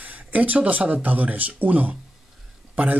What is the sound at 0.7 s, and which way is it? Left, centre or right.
A man's voice, right.